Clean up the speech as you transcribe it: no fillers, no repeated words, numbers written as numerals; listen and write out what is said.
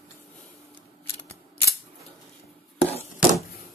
(no speech)